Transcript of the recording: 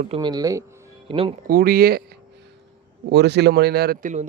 மட்டுமில்லை, இன்னும் கூடிய ஒரு சில மணி நேரத்தில் வந்து.